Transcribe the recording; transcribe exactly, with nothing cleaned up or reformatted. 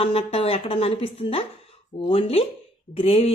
అన్నట్టు ఎక్కడన్నా అనిపిస్తుందా? Only gravy.